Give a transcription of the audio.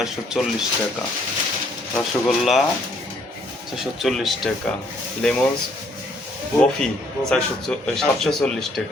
440 টাকা। রসগোল্লা 440 টাকা। লেমনস বফি 740 টাকা।